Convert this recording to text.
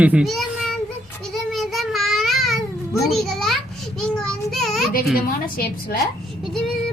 விதவிதமான பூரிகளை நீங்க வந்து விதவிதமான ஷேப்ஸ்ல. விதவித.